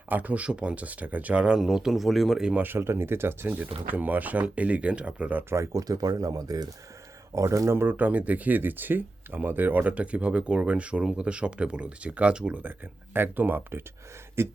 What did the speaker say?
1850 টাকা। যারা নতুন ভলিউমের এই মার্শালটা নিতে চাচ্ছেন, যেটা হচ্ছে মার্শাল এলিগেন্ট, আপনারা ট্রাই করতে পারেন। আমাদের অর্ডার নাম্বারটা আমি দেখিয়ে দিচ্ছি। আমাদের অর্ডারটা কীভাবে করবেন, শোরুম কোথায়, সবটাই বলে দিচ্ছি। কাজগুলো দেখেন, একদম আপডেট।